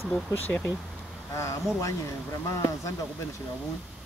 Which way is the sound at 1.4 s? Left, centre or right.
Left.